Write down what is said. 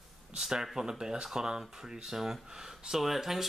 Start putting a base coat on pretty soon. So thanks.